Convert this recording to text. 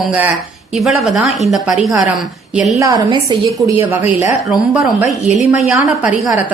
இவ்வளவுதான் இந்த பரிகாரம். எல்லாருமே செய்யக்கூடிய வகையில ரொம்ப ரொம்ப எளிமையான பரிகாரத்தை.